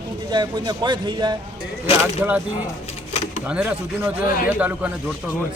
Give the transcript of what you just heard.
તૂટી જાય, કોઈને કોઈ થઈ જાય. એ આગથળાથી ધાનેરા સુધીનો જે બે તાલુકાને જોડતો રોડ.